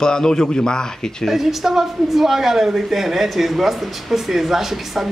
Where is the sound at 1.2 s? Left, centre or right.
Centre.